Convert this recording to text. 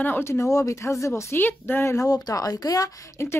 أنا قلت ان هو بيتهز بسيط، ده اللي هو بتاع ايكيا. انت.